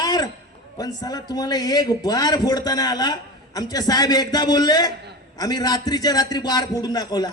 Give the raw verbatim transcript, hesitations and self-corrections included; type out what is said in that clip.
पण चला, तुम्हाला एक बार फोडताना आला. आमचे साहेब एकदा बोलले, आम्ही रात्रीच्या रात्री बार फोडून दाखवला.